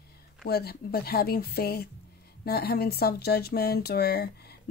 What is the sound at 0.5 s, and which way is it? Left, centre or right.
Speech, left.